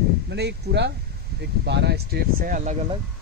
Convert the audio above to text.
मैंने एक पूरा एक 12 स्टेप्स है अलग अलग।